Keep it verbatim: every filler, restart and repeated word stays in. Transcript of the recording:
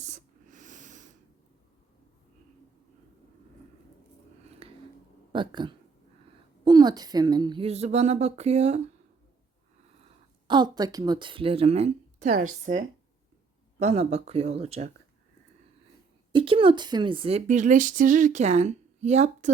Bakın, bu motifimin yüzü bana bakıyor. Alttaki motiflerimin tersi bana bakıyor olacak. İki motifimizi birleştirirken yaptığımız